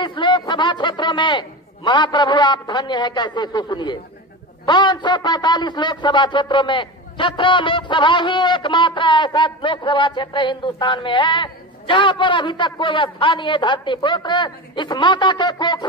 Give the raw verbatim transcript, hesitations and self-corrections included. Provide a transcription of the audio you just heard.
इस लोकसभा क्षेत्रों में महाप्रभु आप धन्य है, कैसे सो सुनिए। पांच सौ पैंतालीस लोकसभा क्षेत्रों में चतरा लोकसभा ही एकमात्र ऐसा लोकसभा क्षेत्र हिंदुस्तान में है जहां पर अभी तक कोई स्थानीय धरती पुत्र इस माता के कोख।